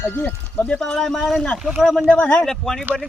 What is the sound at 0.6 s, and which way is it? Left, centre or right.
Speech, centre.